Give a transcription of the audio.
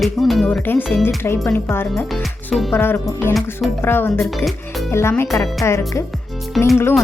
பிடிக்கும். நீங்கள் ஒரு டைம் செஞ்சு ட்ரை பண்ணி பாருங்கள், சூப்பராக இருக்கும். எனக்கு சூப்பராக வந்திருக்கு, எல்லாமே கரெக்டாக இருக்குது. நீங்களும்.